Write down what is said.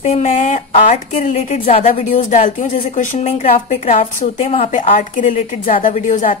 पे मैं आर्ट के रिलेटेड ज्यादा वीडियोस डालती हूँ। जैसे question bank craft पे क्राफ्ट्स होते हैं, वहाँ पे आर्ट के रिलेटेड ज्यादा वीडियोस आते।